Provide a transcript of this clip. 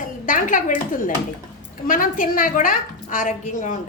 దాంట్లోకి వెళ్తుందండి. మనం తిన్నా కూడా ఆరోగ్యంగా ఉంటాం.